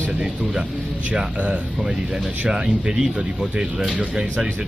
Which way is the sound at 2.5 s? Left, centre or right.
Centre.